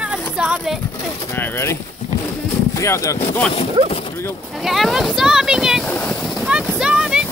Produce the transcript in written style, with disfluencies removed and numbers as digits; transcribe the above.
Absorb it. All right, ready? Look out, though. Go on. Here we go. Okay, I'm absorbing it. Absorb it.